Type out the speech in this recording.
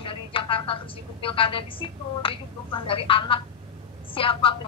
Dari Jakarta terus ikut pilkada di situ, dia juga bukan dari anak siapa.